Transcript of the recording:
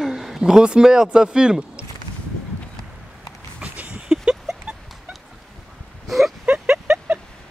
Grosse merde, ça filme.